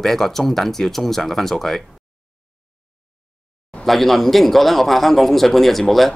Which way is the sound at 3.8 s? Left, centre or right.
Centre.